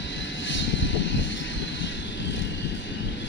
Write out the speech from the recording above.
(no speech)